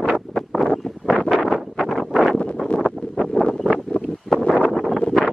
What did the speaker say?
(no speech)